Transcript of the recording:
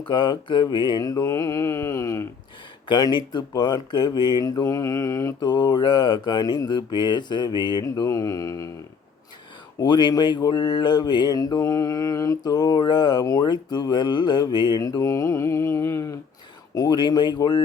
காக்க வேண்டும். கணித்து பார்க்க வேண்டும் தோழா, கனிந்து பேச வேண்டும். உரிமை கொள்ள வேண்டும் தோழா, உழைத்து வெல்ல வேண்டும். உரிமை கொள்ள.